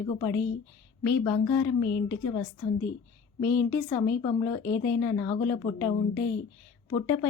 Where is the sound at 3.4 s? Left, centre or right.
Left.